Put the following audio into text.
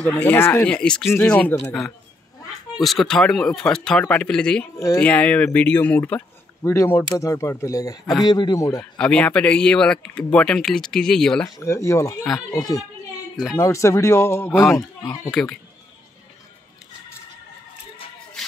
करने का, यहाँ स्क्रीन ऑन करने का। हाँ, उसको थर्ड पार्ट पे ले जाइए। यहाँ वीडियो मोड पर, वीडियो मोड पे थर्ड पार्ट पे ले गए। अभी ये वीडियो मोड है। अब यहाँ पर ये वाला बटन क्लिक कीजिए, ये वाला, ये वाला। हाँ, okay, now it's a video going on. Okay okay.